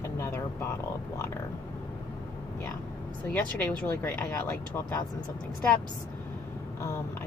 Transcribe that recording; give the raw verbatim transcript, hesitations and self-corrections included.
Another bottle of water. Yeah. So yesterday was really great. I got like twelve thousand something steps. Um, I